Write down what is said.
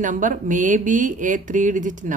Number may be a 3-digit number.